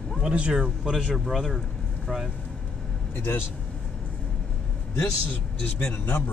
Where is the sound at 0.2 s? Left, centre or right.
Right.